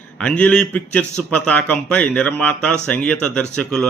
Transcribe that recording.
అంజలి pictures పతాకంపై నిర్మాత, సంగీత దర్శకులు.